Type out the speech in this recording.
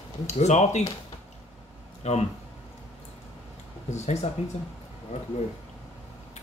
It's good. Salty. Does it taste like pizza? That's good.